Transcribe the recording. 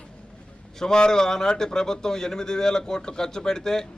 సుమారు ఆనాటి ప్రభుత్వం 8,000 కోట్లు ఖర్చు పెడితే.